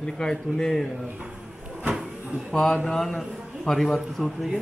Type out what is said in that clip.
නිකාය තුනේ උපාදාන පරිවත්ත සූත්‍රය.